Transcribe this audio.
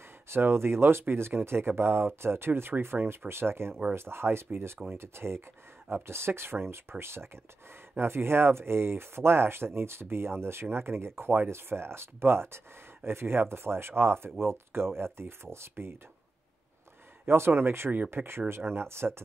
So the low speed is going to take about 2 to 3 frames per second, whereas the high speed is going to take up to 6 frames per second. Now, if you have a flash that needs to be on this, you're not going to get quite as fast, but if you have the flash off, it will go at the full speed. You also want to make sure your pictures are not set to